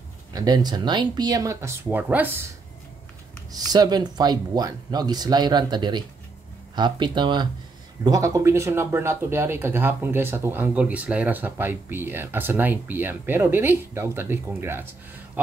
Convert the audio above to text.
And then sa 9 PM, mga kaswartras, 751, no? Gislayran ta diri. Hapit na duha ka combination number nato diri kagahapon, guys, sa atong angle gislayran sa 5 PM, sa 9 PM. Pero diri daog ta diri, congrats.